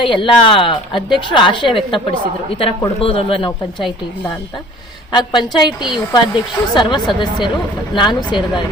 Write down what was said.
ಎಲ್ಲ ಅಧ್ಯಕ್ಷರು ಆಶಯ ವ್ಯಕ್ತಪಡಿಸಿದರು, ಈ ಥರ ಕೊಡ್ಬೋದಲ್ವ ನಾವು ಪಂಚಾಯಿತಿಯಿಂದ ಅಂತ. ಆಗ ಪಂಚಾಯಿತಿ ಉಪಾಧ್ಯಕ್ಷರು, ಸರ್ವ ಸದಸ್ಯರು, ನಾನು ಸೇರಿದಾಗ.